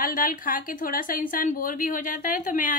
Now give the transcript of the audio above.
दाल दाल खा के थोड़ा सा इंसान बोर भी हो जाता है। तो मैं